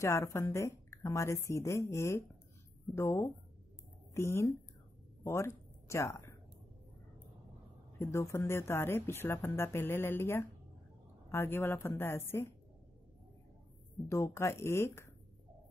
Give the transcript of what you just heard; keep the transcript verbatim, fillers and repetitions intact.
चार फंदे हमारे सीधे, एक, दो, तीन और चार। फिर दो फंदे उतारे, पिछला फंदा पहले ले लिया, आगे वाला फंदा ऐसे, दो का एक।